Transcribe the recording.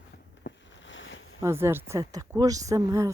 Озерце також замерзло.